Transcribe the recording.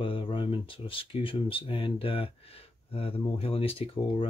Roman sort of scutums and the more Hellenistic or